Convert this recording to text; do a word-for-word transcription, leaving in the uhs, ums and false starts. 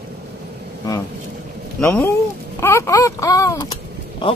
Hmm. Nemu.